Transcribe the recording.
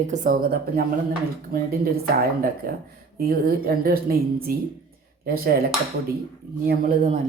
സ്വാഗതം. അപ്പം നമ്മളിന്ന് മിൽക്ക് മെയ്ഡിന്റെ ഒരു ചായ ഉണ്ടാക്കുക. ഈ 2 കഷ്ണം ഇഞ്ചി, ലേശം ഏലക്കപ്പൊടി. ഇനി നമ്മളിത്.